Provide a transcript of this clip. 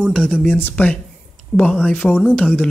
ត្រូវតែមាន space របស់ iPhone ហ្នឹងត្រូវទៅ។